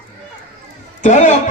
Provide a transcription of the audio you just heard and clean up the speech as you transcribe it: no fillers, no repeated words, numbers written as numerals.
ત્યારે.